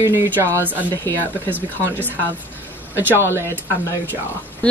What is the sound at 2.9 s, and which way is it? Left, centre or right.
Speech, right.